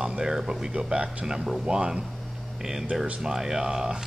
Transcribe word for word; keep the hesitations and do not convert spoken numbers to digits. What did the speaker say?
On there, but we go back to number one, and there's my uh,